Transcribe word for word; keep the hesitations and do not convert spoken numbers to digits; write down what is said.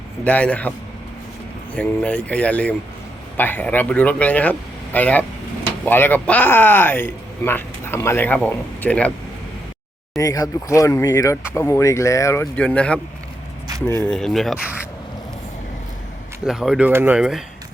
ได้นะครับ ยังไงก็อย่าลืม ไปเราไปดูรถกันเลยนะครับ ไปนะครับ ว่าแล้วก็ไป มาตามมาเลยครับผมเชิญครับ นี่ครับทุกคนมีรถประมูลอีกแล้วรถยนต์นะครับ นี่เห็นไหมครับ แล้วเขาไปดูกันหน่อยไหม